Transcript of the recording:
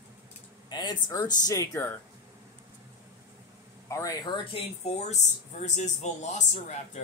And it's Earthshaker. Alright, Hurricane Force versus Velociraptor.